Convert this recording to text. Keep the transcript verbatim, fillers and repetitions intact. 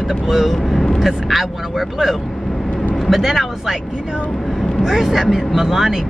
The blue because I want to wear blue. But then I was like, you know, where's that Milani?